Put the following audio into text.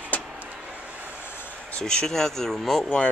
So you should have the remote wire.